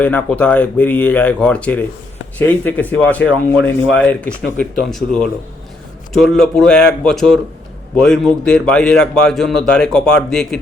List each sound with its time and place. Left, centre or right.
0.0 s a man's voice: centre
3.2 s speech: left
3.7 s a man's voice: centre